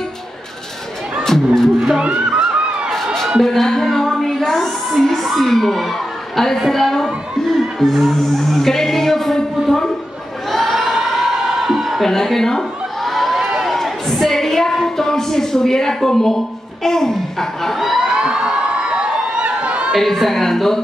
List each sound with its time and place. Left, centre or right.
1.2 s speech: centre
2.0 s music: right
3.0 s a sound: centre
3.4 s music: centre
4.5 s speech: centre
10.5 s a sound: centre
12.0 s chuckle: centre
13.3 s run: centre
13.7 s a sound: centre
16.8 s speech: centre
18.1 s crowd: right
19.4 s chatter: right
20.0 s speech: centre